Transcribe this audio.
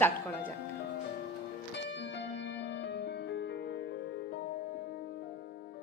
Start করা যাক।